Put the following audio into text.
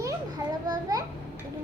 ভালোভাবে।